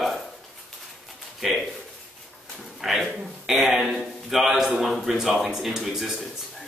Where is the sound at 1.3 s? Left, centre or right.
Centre.